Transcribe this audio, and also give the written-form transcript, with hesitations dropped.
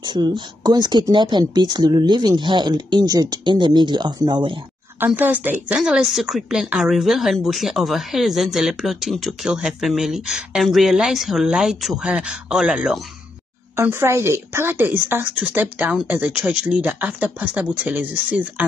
2, goons kidnap and beat Lulu, leaving her injured in the middle of nowhere. On Thursday, Zenzele's secret plan are revealed when Buhle overhears Zenzele plotting to kill her family and realizes he lied to her all along. On Friday, Phakade is asked to step down as a church leader after Pastor Buthelezi sees